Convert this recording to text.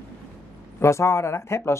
Lò xo rồi đó, thép lò.